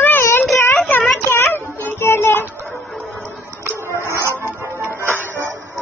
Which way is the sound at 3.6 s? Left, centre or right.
Right.